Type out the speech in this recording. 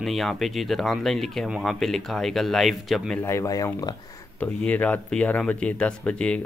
यहाँ पे जिधर ऑनलाइन लिखा है वहाँ पे लिखा आएगा लाइव, जब मैं लाइव आया हूँ। तो ये रात 11 बजे, 10 बजे।